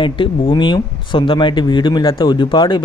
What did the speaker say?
ഭൂമിയും സ്വന്തമായിട്ട് വീടുമില്ലാത്ത ഒരുപാട്.